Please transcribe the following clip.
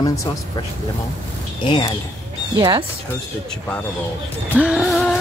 Lemon sauce, fresh lemon, and yes, toasted ciabatta roll.